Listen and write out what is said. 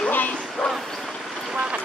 ไง ว่าคัน